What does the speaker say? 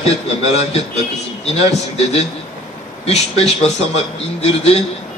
Etme, merak etme kızım, inersin dedi. 3-5 basamak indirdi.